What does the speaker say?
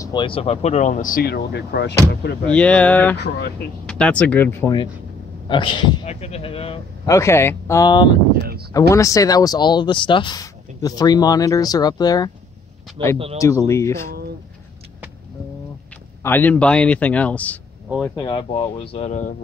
Place. If I put it on the seat, it'll get crushed. If I put it back, it'll get crushed. That's a good point. Okay. I could head out. Okay. Yes. I want to say that was all of the stuff. The three monitors are up there. I do believe. No. I didn't buy anything else. Only thing I bought was that.